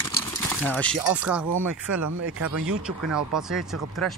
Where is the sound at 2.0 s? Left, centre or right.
Right.